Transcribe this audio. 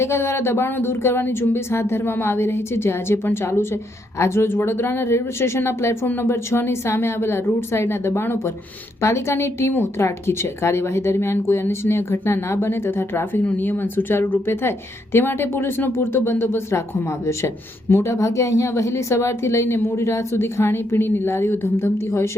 પાલિકા દ્વારા દબાણો દૂર કરવાની ઝુંબેશ હાથ ધરવામાં આવી રહી છે, જે આજે પણ ચાલુ છે. આજરોજ વડોદરાના રેલવે સ્ટેશનના પ્લેટફોર્મ નંબર 6ની સામે આવેલા રોડ સાઈડના દબાણો પર પાલિકાની ટીમો ત્રાટકી છે. કાર્યવાહી દરમિયાન કોઈ અનિચ્છનીય ઘટના ના બને તથા ટ્રાફિકનું નિયમન સુચારુ રૂપે થાય તે માટે પોલીસનો પૂરતો બંદોબસ્ત રાખવામાં આવ્યો છે. મોટાભાગે અહીંયા વહેલી સવારથી લઈને મોડી રાત સુધી ખાણીપીણીની લારીઓ ધમધમતી હોય છે.